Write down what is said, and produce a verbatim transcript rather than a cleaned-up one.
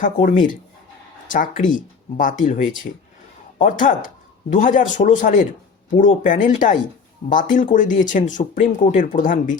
শিক্ষাকর্মীর চাকরি বাতিল হয়েছে। অর্থাৎ দু হাজার ষোলো সালের পুরো প্যানেলটাই বাতিল করে দিয়েছেন সুপ্রিম কোর্টের প্রধান।